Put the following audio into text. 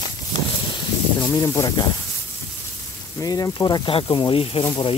Pero miren por acá. Miren por acá, como dijeron por ahí.